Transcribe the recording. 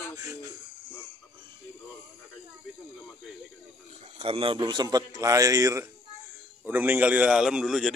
Karena belum sempat lahir, udah meninggal di dalam dulu, jadi.